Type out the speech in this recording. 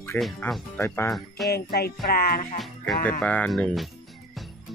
โอเค อ้าวไตปลา แกงไตปลานะคะ แกงไตปลาหนึ่ง